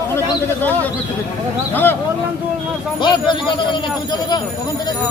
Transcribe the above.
অনেকক্ষণ থেকে।